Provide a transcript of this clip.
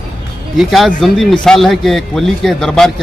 ये क्या ज़िंदी मिसाल है कि एक वली के दरबार के।